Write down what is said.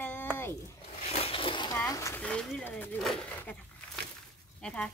เลย นะคะรื้อเลยรื้อกระถาง นะคะ